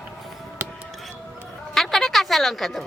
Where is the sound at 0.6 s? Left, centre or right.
Right.